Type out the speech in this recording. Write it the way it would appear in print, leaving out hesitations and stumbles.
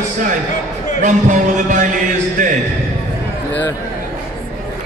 Say, Rumpole of the Bailey is dead. Yeah.